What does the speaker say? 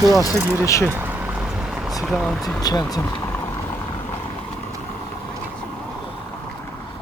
Burası girişi. Side Antik Kent'in.